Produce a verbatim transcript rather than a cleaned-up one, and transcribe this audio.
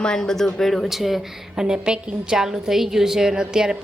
સામાન બધો પડ્યો છે અને પેકિંગ ચાલુ થઈ ગયું છે અને અત્યારે.